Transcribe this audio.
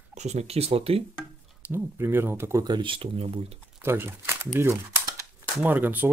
Уксусной кислоты. Ну, примерно вот такое количество у меня будет. Также берем марганцовой.